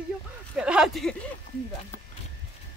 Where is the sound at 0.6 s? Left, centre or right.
Centre.